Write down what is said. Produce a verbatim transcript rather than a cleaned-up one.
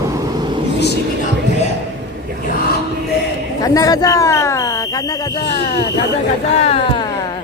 유시민 앞에 양대 간다 가자, 간다 가자, 가자 가자.